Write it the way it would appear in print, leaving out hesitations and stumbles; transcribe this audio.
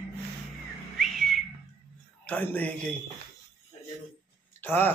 ٺاهي نہیں ڪئي ٺا.